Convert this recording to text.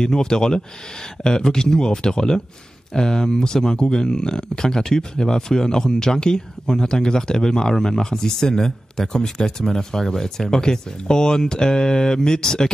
Nur auf der Rolle. Wirklich nur auf der Rolle. Musst du mal googeln, kranker Typ. Der war früher auch ein Junkie und hat dann gesagt, er will mal Ironman machen. Siehst du, ne? Da komme ich gleich zu meiner Frage, aber erzähl mal Okay. erst zu Ende. Und mit